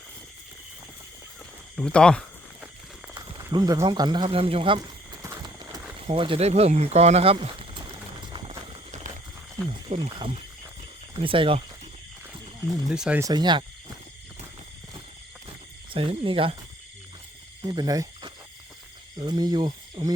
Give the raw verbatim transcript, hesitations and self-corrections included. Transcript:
ดูต่อ ลุ้นไปพร้อมกันนะครับท่านผู้ชมครับ เพราะว่าจะได้เพิ่มกอนะครับ อืมต้นมะขาม อันนี้ใส่ก่อน อืมได้ใส่ใส่ยาก ใส่นี่กะ นี่เป็นไง เออมีอยู่เออมี